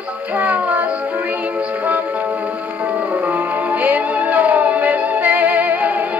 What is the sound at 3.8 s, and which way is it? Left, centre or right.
Music, right.